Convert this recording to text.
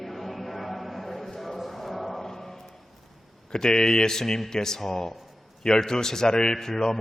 그때 예수님께서 12 제자를 불러.